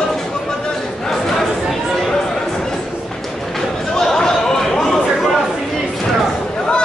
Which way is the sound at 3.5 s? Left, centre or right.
Centre.